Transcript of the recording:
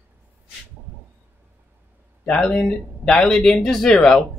Dial it into 0.